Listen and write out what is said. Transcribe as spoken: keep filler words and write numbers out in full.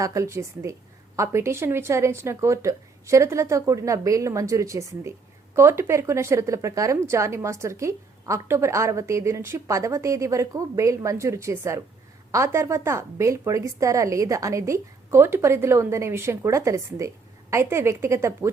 దాఖలు చేసింది. ఆ పిటిషన్ విచారించిన కోర్టు షరతులతో కూడిన బెయిల్ను మంజూరు చేసింది. కోర్టు పేర్కొన్న షరతుల ప్రకారం జానీ మాస్టర్కి అక్టోబర్ ఆరవ తేదీ నుంచి పదవ తేదీ వరకు బెయిల్ మంజూరు చేశారు. ఆ తర్వాత బెయిల్ పొడిగిస్తారా లేదా అనేది కోర్టు పరిధిలో ఉందనే విషయం కూడా తెలిసిందే. అయితే వ్యక్తిగత.